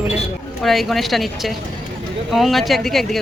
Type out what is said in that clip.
বলে ওরা এই গণেশটা নিচ্ছে। অং আছে একদিকে, একদিকে।